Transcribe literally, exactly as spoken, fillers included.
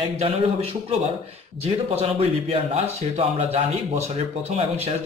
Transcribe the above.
এক জানুয়ারি হবে শুক্রবার। যেহেতু পঁচানব্বই লিপ ইয়ার না, সেহেতু আমরা জানি বছরের প্রথম এবং শেষ।